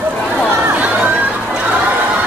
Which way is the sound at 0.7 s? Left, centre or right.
Right.